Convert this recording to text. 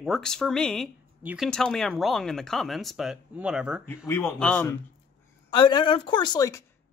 Works for me. You can tell me I'm wrong in the comments, but whatever. We won't listen. And of course, like,